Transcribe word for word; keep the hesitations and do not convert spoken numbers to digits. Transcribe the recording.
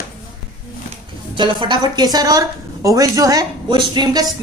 चलो फटाफट केसर और ओवेश जो है वो स्ट्रीम का।